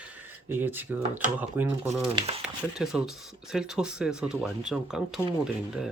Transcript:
이게 지금 제가 갖고 있는 거는 셀토스에서도 완전 깡통 모델인데.